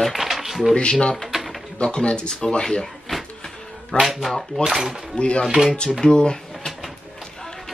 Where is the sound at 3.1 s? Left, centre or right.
Centre.